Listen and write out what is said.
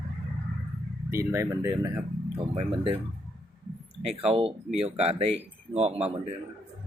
ดินไว้เหมือนเดิมนะครับ ถมไว้เหมือนเดิม ให้เขามีโอกาสได้งอกมาเหมือนเดิม